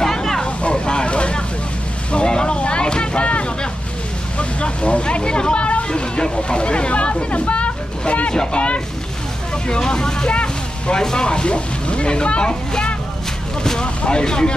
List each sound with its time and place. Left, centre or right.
0.0 s vehicle: centre
0.8 s vehicle: left
4.4 s vehicle: left
5.9 s a sound: left
9.7 s vehicle: left
10.3 s a sound: left
11.2 s speech: left